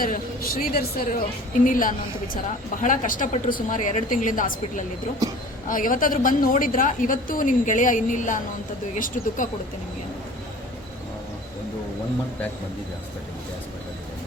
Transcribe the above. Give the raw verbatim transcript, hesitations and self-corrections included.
Sridhar sir ಇನ್ನಿಲ್ಲ ಅನ್ನೋಂಥ ವಿಚಾರ. ಬಹಳ ಕಷ್ಟಪಟ್ಟರು, ಸುಮಾರು ಎರಡು ತಿಂಗಳಿಂದ ಹಾಸ್ಪಿಟ್ಲಲ್ಲಿದ್ದರು. ಯಾವತ್ತಾದ್ರೂ ಬಂದು ನೋಡಿದ್ರಾ? ಇವತ್ತು ನಿಮ್ಮ ಗೆಳೆಯ ಇನ್ನಿಲ್ಲ ಅನ್ನುವಂಥದ್ದು ಎಷ್ಟು ದುಃಖ ಕೊಡುತ್ತೆ ನಿಮಗೆ? ಒಂದು one month back ಬಂದಿದ್ದೆ ಹಾಸ್ಪಿಟಲ್ಗೆ ಹಾಸ್ಪಿಟಲ್.